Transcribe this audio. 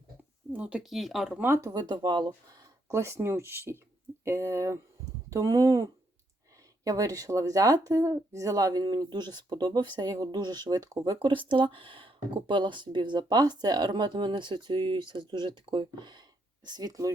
Ну, такий аромат видавало, класнючий. Тому я вирішила взяти. Взяла, він мені дуже сподобався, я його дуже швидко використала, купила собі в запас. Цей аромат у мене асоціюється з дуже такою світлою.